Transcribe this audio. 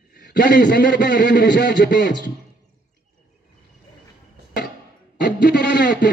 కానీ ఈ సందర్భంగా రెండు విషయాలు చెప్పవచ్చు. అద్భుతమైన.